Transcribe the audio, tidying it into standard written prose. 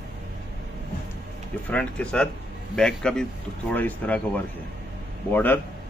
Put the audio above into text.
ये फ्रंट के साथ बैक का भी थोड़ा इस तरह का वर्क है, बॉर्डर।